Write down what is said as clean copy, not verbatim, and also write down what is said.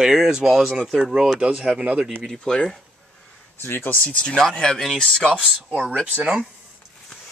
As well as on the third row, it does have another DVD player. This vehicle seats do not have any scuffs or rips in them.